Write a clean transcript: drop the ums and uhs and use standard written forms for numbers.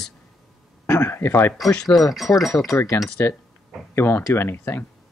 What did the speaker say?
If I push the portafilter against it, it won't do anything.